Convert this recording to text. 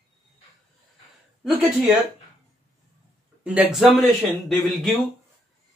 Look at here. In the examination, they will give